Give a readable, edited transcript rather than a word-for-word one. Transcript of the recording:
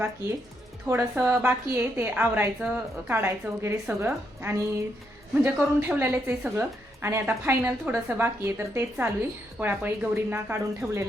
बाकी आहे, थोडंसं बाकी आहे ते आवरायचं, काढायचं वगैरे सगळं, आणि म्हणजे करून ठेवलेलंच आहे सगळं. आणि आता फायनल थोडंसं बाकी आहे, तर तेच चालू आहे. पळापळी गौरींना काढून ठेवलेलं.